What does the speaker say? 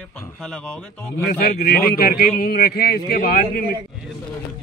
पंखा लगाओगे तो हमने सर ग्रेडिंग करके ही मूंग रखे हैं, इसके बाद भी।